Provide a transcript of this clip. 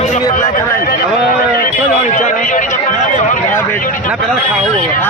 હવે શું જવાનો વિચાર? ના, પેલા ખાવું હવે.